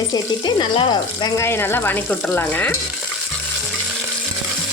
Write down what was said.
சேர்த்திட்டு நல்லா வெங்காயம் நல்லா வணக்கி விட்டுறலாங்க.